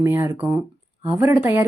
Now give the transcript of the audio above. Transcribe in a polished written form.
இருக்கும். அவரோட தயாரிப்பு.